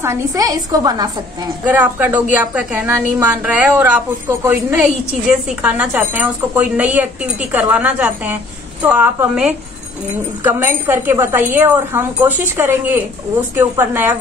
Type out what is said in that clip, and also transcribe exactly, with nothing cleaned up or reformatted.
आसानी से इसको बना सकते हैं। अगर आपका डॉगी आपका कहना नहीं मान रहा है और आप उसको कोई नई चीजें सिखाना चाहते हैं, उसको कोई नई एक्टिविटी करवाना चाहते हैं, तो आप हमें कमेंट करके बताइए और हम कोशिश करेंगे उसके ऊपर नया।